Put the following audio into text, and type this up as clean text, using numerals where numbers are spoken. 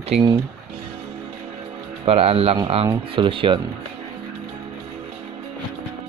Paraan lang ang solusyon.